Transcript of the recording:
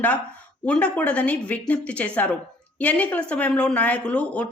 ఉండకూడదని విజ్ఞప్తి చేశారు. ఎన్నికల సమయంలో నాయకులు ఓటు